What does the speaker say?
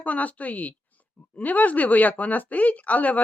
Вона стоїть. Неважливо, як вона стоїть, але